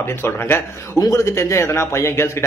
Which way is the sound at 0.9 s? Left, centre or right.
Left.